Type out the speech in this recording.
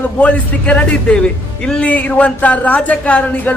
ಬೋಳಿಸ್ಲಿಕ್ಕೆ ready ಇದ್ದೇವೆ. ಇಲ್ಲಿ ಇರುವಂತಹ ರಾಜಕಾರಣಿಗಳು.